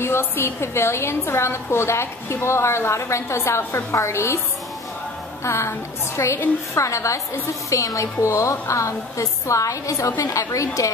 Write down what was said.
You will see pavilions around the pool deck. People are allowed to rent those out for parties. Straight in front of us is the family pool. The slide is open every day.